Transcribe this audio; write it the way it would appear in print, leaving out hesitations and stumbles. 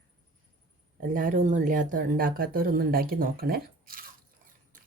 എല്ലാവരും ഒന്നും ഉണ്ടാക്കാത്തവരൊന്നും ഉണ്ടാക്കി നോക്കണേ.